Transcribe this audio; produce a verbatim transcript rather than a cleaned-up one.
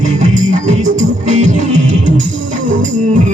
రీతి స్తుతింతును.